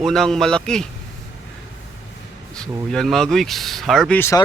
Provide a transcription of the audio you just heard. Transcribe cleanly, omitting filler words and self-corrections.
Unang malaki. So yan mga gawiks, harvest.